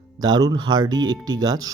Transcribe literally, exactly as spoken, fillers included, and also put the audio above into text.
দারুণ হার্ডি একটি গাছ।